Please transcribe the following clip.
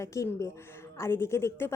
কিনবে। আর এদিকে দেখতে।